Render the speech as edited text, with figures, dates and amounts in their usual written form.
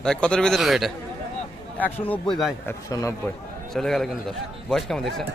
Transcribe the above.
ভাই কতর ভিতরে হলো এটা? 190 ভাই। 190 চলে গেল কিন্তু। দর্শক, বয়স কেমন দেখছেন?